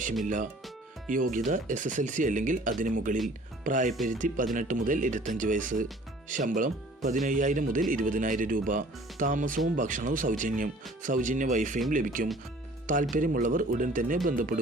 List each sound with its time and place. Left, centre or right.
1.1 s speech: right